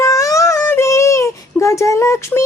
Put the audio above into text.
Radhe Gajalakshmi.